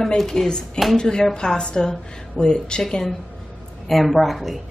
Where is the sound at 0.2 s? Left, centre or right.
Centre.